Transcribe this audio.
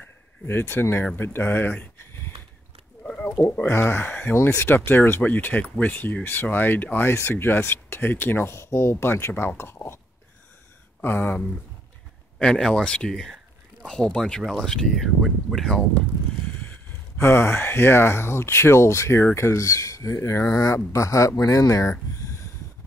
It's in there, but the only stuff there is what you take with you. So I suggest taking a whole bunch of alcohol and LSD. A whole bunch of LSD would help. Yeah, a little chills here because that hut went in there.